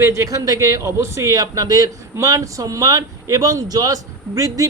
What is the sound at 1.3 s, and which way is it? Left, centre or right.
Speech, right.